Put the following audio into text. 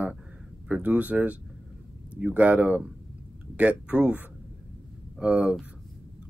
Producers, you gotta get proof of.